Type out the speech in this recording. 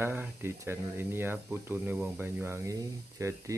Di channel ini ya, Putune Wong Banyuwangi. Jadi